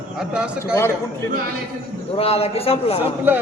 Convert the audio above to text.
आता असं काय? धुरा आला की संपला. संपलं.